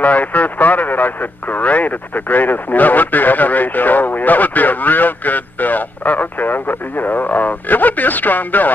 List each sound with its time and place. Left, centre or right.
0.0 s speech: left